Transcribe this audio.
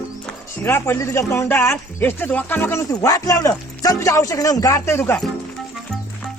शिरा पडली तुझ्या तोंडार, एसटीत वाका नका नुसती वाट लावलं. चल, तुझ्या आवश्यक नेऊन गाडतंय तुका.